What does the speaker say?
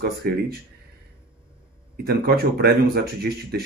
Schylić. I ten kocioł premium za 30